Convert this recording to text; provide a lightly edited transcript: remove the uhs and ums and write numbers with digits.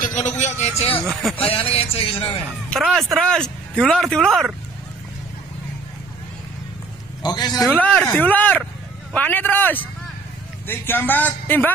Ngono kuwi kok ngece. Layane ngece iki senenge. Terus, terus. Diulur, diulur. Oke, Diulur, diulur. Wani terus. 3 4. Imbang.